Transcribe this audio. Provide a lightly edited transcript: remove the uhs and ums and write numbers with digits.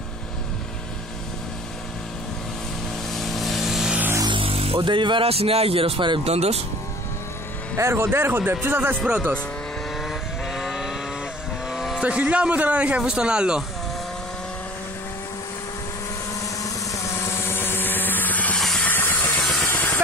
Ο Ντελιβεράς είναι άγερος παρεμπιπτόντως. Έρχονται, έρχονται. Ποιος θα φτάσει πρώτος; Στο χιλιόμετρο να έχει αφήσει τον άλλο.